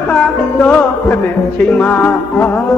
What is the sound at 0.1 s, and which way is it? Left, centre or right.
Music, left.